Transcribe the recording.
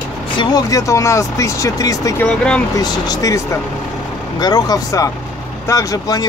Всего где-то у нас 1300 килограмм, 1400 горох овса. Также планируем.